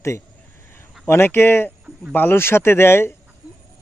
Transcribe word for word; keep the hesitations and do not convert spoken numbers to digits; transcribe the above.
অনেকে বালুর সাথে দেয়।